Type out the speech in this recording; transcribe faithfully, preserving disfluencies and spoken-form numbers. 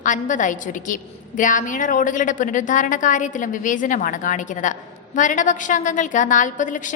അൻപതായി ചുരുക്കി. ഗ്രാമീണ റോഡുകളുടെ പുനരുദ്ധാരണ കാര്യത്തിലും വിവേചനമാണ് കാണിക്കുന്നത്. ഭരണപക്ഷാംഗങ്ങൾക്ക് നാൽപ്പത് ലക്ഷം.